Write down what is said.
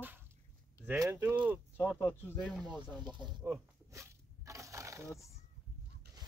زین تو؟ چهار تا تو زین مازن بخورم. بس.